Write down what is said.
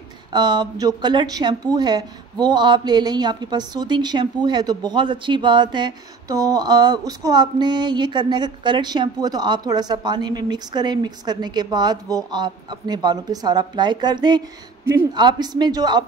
जो coloured shampoo है वो आप ले लें, या आपके पास सूदिंग शैम्पू है तो बहुत अच्छी बात है। तो उसको आपने ये करना है, अगर कलर्ड शैम्पू है तो आप थोड़ा सा पानी में मिक्स करें, मिक्स करने के बाद वो आप अपने बालों पे सारा अप्लाई कर दें। आप इसमें जो आप